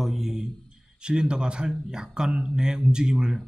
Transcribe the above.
이 실린더가 약간의 움직임을.